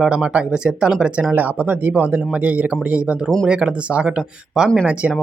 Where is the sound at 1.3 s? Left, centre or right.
Right.